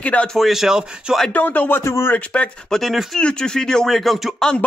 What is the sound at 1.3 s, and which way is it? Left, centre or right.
Speech, left.